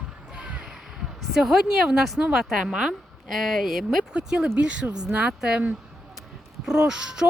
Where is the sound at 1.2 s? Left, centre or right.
Centre.